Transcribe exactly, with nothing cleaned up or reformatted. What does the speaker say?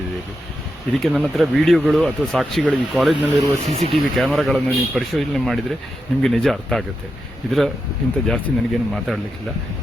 ಇದಕ್ಕೆ ನನ್ನ ಹತ್ರ ವಿಡಿಯೋಗಳು ಅಥವಾ ಸಾಕ್ಷಿಗಳು, ಈ ಕಾಲೇಜ್ನಲ್ಲಿರುವ C C T V ಕ್ಯಾಮೆರಾಗಳನ್ನು ನೀವು ಪರಿಶೀಲನೆ ಮಾಡಿದರೆ ನಿಮಗೆ ನಿಜ ಅರ್ಥ ಆಗುತ್ತೆ. ಇದರಕ್ಕಿಂತ ಜಾಸ್ತಿ ನನಗೇನು ಮಾತಾಡಲಿಕ್ಕಿಲ್ಲ.